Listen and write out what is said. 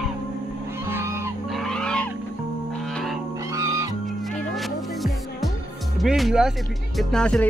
They don't open their mouth. Bri, you ask if na sila.